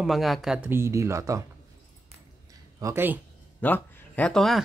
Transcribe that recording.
Mga ka-3D Lotto. Okay, no? Eto ha.